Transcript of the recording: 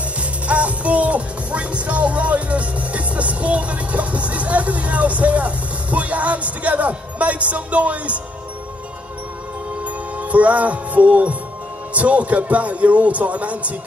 Our four freestyle riders. It's the sport that encompasses everything else here. Put your hands together, make some noise for our fourth. Talk about your all-time anti.